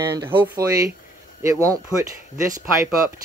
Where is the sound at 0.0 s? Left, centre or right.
Centre.